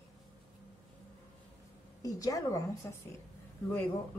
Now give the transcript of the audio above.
Y ya lo vamos a hacer. Luego